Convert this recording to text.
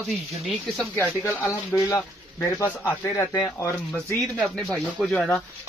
ही unique किस्म के article अल्हम्दुलिल्लाह मेरे पास आते रहते हैं और मजीद मैं अपने भाइयों को जो है ना।